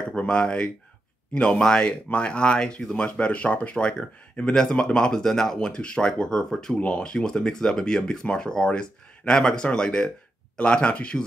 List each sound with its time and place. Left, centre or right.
0.1 s speech: centre